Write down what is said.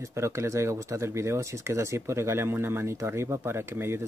Espero que les haya gustado el video. Si es que es así, pues regálame una manito arriba para que me ayudes.